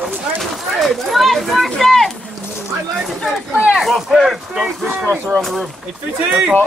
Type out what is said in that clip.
U.S. forces! Clear! Well, clear. Don't crisscross around the room. HVT!